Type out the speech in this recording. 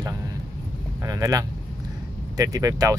Lang, ano na lang, 35,000.